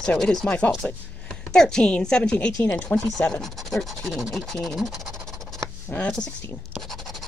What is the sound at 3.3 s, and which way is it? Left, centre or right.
Speech, centre.